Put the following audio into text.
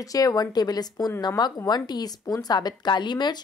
1 table spoon नमक, 1 teaspoon साबित काली मिर्च।